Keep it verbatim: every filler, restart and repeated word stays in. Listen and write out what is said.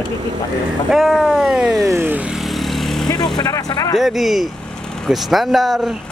Hey. Hidup saudara-saudara. Dedi Kusnandar.